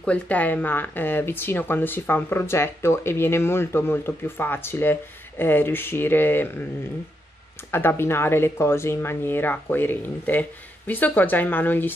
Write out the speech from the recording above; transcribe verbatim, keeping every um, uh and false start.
Quel tema eh, vicino quando si fa un progetto e viene molto molto più facile eh, riuscire mh, ad abbinare le cose in maniera coerente. Visto che ho già in mano gli